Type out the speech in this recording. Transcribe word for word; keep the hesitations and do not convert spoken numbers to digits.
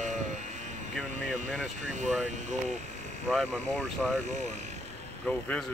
Uh, giving me a ministry where I can go ride my motorcycle and go visit.